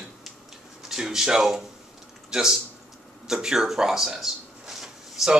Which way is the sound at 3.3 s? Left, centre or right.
Centre.